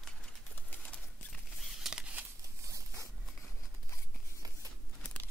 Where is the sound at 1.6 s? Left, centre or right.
Centre.